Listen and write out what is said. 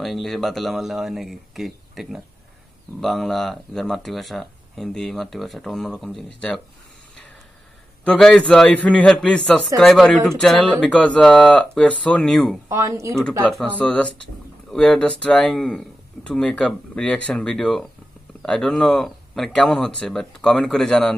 ইংলিশে বাতেলা মারলে হয় নাকি? কি ঠিক না? বাংলা যার মাতৃভাষা, হিন্দি মাতৃভাষা একটা অন্যরকম জিনিস। যাই হোক, তো guys, if you new here, please subscribe our YouTube channel because we are so new on YouTube platform. So just we are just trying to make a reaction video. I don't know মানে কেমন হচ্ছে, but comment করে জানান।